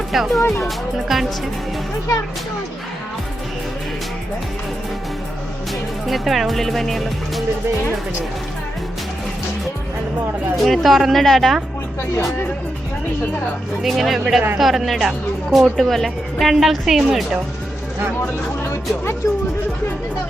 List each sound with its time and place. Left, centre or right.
0.1 s speech: centre
6.1 s speech: centre
10.6 s speech: centre
13.8 s speech: centre
18.2 s speech: left